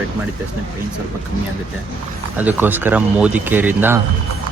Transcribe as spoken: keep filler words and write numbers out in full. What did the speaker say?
ಮಾಡಿದ ತಕ್ಷಣ ಪೇಯ್ನ್ ಸ್ವಲ್ಪ ಕಮ್ಮಿ ಆಗುತ್ತೆ. ಅದಕ್ಕೋಸ್ಕರ ಮೋದಿ ಕೇರಿಂದ.